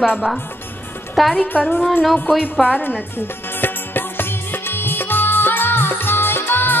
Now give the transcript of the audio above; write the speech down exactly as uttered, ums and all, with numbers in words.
બાબા, તારી કરુણાનો કોઈ પાર નથી. શિરડી વાળા સાંઈ.